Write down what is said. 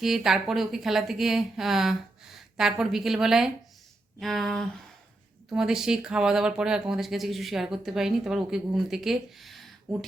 তারপরে ওকে খেলা থেকে তারপর বিকেলবেলায় তোমাদের সেই খাওয়া দাওয়ার পরে আর তোমাদের কাছে কিছু শেয়ার করতে পারিনি। তারপর ওকে ঘুম থেকে উঠিয়ে।